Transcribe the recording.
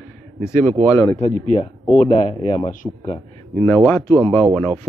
Niseme kwa wale wanahitaji pia oda ya mashuka, nina watu ambao.